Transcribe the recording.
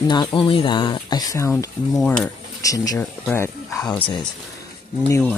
Not only that, I found more gingerbread houses, new ones.